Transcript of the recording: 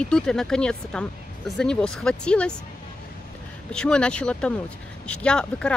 И тут я наконец-то там за него схватилась. Почему я начала тонуть? Значит, я.